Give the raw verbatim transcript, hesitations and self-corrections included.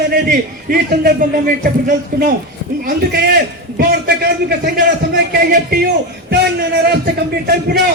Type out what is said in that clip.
అనేది ఈ సందర్భంగా మేము చెప్పదలుచుకున్నాం. అందుకనే భారత కార్మిక సంఘాల సమైక్య ఐఎఫ్టియు తెలంగాణ రాష్ట్ర కమిటీ తరఫున.